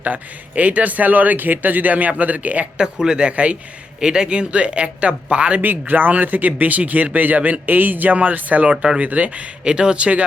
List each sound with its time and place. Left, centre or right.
0.0 s speech: right
2.7 s speech: centre
4.0 s speech: centre
5.6 s speech: right
9.6 s speech: right